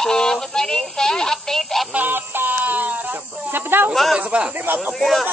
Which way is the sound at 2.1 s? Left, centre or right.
Right.